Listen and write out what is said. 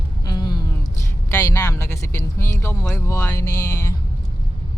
ใกล้น้ำแล้วก็สิเป็นมีลมวอยๆแน่